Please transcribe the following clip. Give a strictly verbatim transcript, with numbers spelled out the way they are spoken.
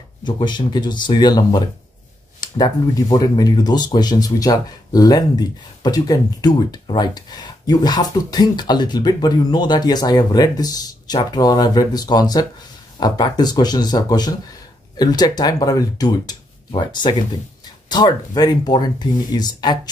जो question के जो serial number है, that will be devoted mainly to those questions which are lengthy, but you can do it, right? You have to think a little bit, but you know that, yes, I have read this chapter or I've read this concept, I've practiced questions, I have questions. It will take time, but I will do it, right? Second thing. Third very important thing is actually